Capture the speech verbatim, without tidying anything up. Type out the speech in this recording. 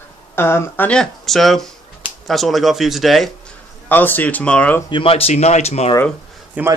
Um, and yeah, so that's all I got for you today. I'll see you tomorrow. You might see Nye tomorrow. You might.